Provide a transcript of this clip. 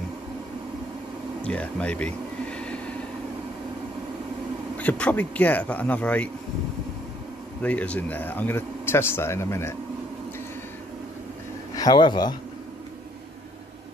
Yeah, maybe. I could probably get about another 8 litres in there. I'm going to test that in a minute. However,